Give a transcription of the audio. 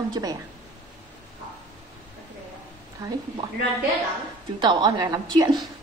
Chưa bẻ. Thấy bọn đoàn kết lắm. Chứng tỏ con gái lắm chuyện.